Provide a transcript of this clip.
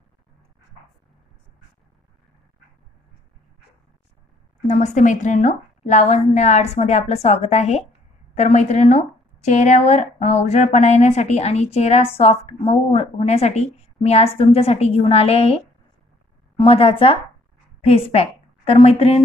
नमस्ते मैत्रिणींनो, लावण्य आर्ट्समध्ये आपलं स्वागत आहे. तर मैत्रिणींनो, चेहऱ्यावर उजळपणा येण्यासाठी आणि चेहरा सॉफ्ट मऊ होण्यासाठी मी आज तुमच्यासाठी घेऊन आले आहे मधाचा फेस पॅक. तर मैत्रिणींनो,